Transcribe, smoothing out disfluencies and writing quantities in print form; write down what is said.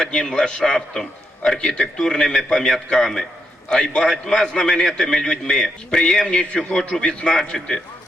Ландшафтом, архітектурними пам'ятками, а й багатьма знаменитими людьми. З приємністю хочу відзначити,